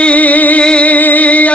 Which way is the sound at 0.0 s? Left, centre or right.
Left.